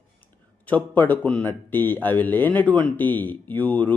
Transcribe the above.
చొప్పడుకున్నట్టి అవి లేనటువంటి యూరు.